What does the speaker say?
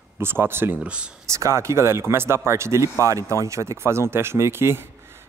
Dos 4 cilindros. Esse carro aqui, galera, ele começa a dar partida, ele para. Então a gente vai ter que fazer um teste meio que